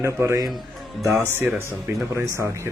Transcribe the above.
പറയും ദാസ്യരസം, പിന്നെ പറയും സാഖ്യ.